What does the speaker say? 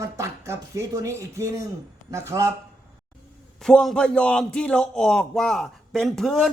มันตัดกับสีตัวนี้อีกทีหนึ่งนะครับ พวงพยอมที่เราออกว่าเป็นพื้น